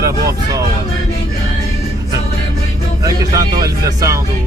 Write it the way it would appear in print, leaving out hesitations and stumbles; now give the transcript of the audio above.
Era boa pessoa. Aqui está então a eliminação do